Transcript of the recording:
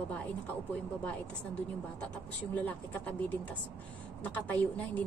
Babae, nakaupo yung babae, tas nandun yung bata, tapos yung lalaki katabi din, tas nakatayo na, hindi.